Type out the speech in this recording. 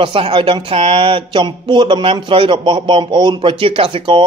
ប្រសាសន៍ឲ្យដឹងថា ចំពោះដំណាំស្រូវរបស់បងប្អូនប្រជាកសិករ